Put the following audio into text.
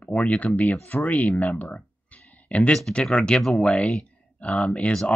or you can be a free member. And this particular giveaway is